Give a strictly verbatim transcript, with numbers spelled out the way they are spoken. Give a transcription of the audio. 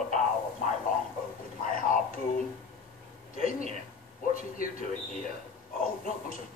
The bow of my longboat with my harpoon. Damien, what are you doing here? Oh, no, I'm sorry.